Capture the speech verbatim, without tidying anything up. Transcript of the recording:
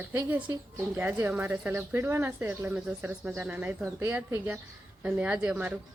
થઈ ગયા છીએ, કેમ કે આજે અમારે સલબ ભીડવાના છે, એટલે અમે જો સરસ મજાના નાહી ધોઈને તૈયાર થઈ ગયા. અને આજે અમારું